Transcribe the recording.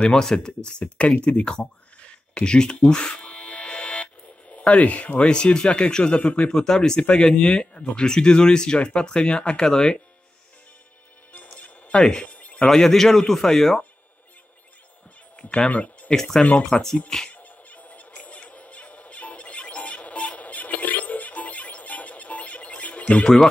Regardez-moi cette qualité d'écran qui est juste ouf. Allez, on va essayer de faire quelque chose d'à peu près potable et c'est pas gagné. Donc je suis désolé si j'arrive pas très bien à cadrer. Allez, alors il y a déjà l'autofire qui est quand même extrêmement pratique. Et vous pouvez voir